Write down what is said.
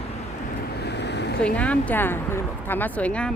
สวยงามจ้ะคือถามว่าสวยงาม